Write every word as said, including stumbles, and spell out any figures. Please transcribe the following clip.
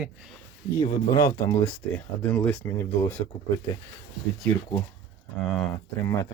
І вибирав там листи. Один лист мені вдалося купити, п'ятірку, три метри.